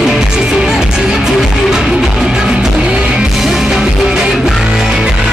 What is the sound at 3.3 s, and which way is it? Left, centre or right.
Music, centre.